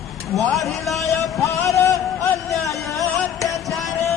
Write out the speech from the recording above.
वाढिलाय फार अन्याय अत्याचार.